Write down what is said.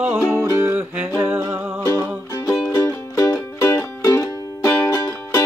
To hell.